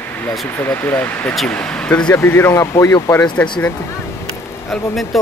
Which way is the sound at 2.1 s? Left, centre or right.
Left.